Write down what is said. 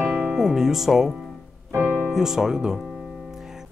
O Mi e o Sol, e o Sol e o Dó.